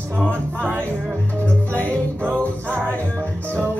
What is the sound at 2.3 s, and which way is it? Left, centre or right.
Music, left.